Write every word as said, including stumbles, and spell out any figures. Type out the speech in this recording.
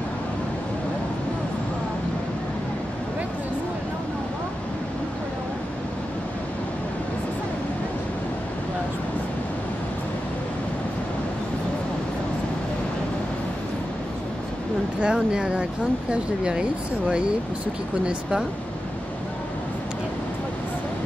En fait, nous, là, on est en bas, nous, on est en haut. Et c'est ça, la plage. Bah, je pense. Donc là, on est à la grande plage de Biarritz, vous voyez, pour ceux qui ne connaissent pas.